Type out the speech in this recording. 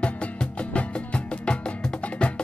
(no speech)